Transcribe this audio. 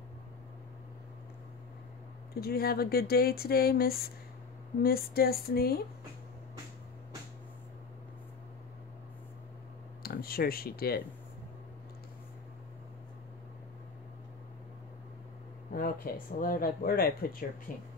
Did you have a good day today, Miss Destiny? I'm sure she did. Okay, so where did I put your pink?